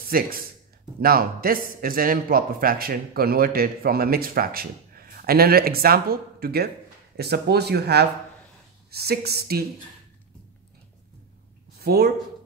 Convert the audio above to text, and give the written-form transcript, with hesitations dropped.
6. Now this is an improper fraction converted from a mixed fraction. Another example to give is, suppose you have 64.